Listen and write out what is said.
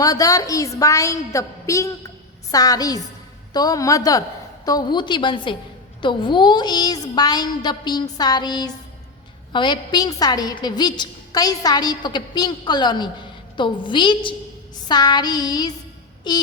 Mother is buying the pink sarees. તો mother, તો Houthi બનશે, તો who is buying the pink sarees? હવે પિંક સાડી એટલે which, કઈ સાડી? તો કે પિંક કલરની. તો which sarees.